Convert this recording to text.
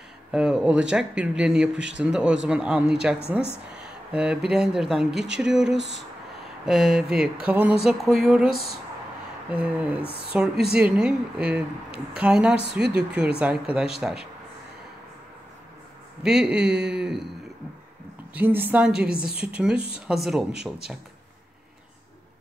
Olacak. Birbirlerine yapıştığında o zaman anlayacaksınız. Blender'dan geçiriyoruz ve kavanoza koyuyoruz. Sonra üzerine kaynar suyu döküyoruz arkadaşlar. Ve Hindistan cevizi sütümüz hazır olmuş olacak.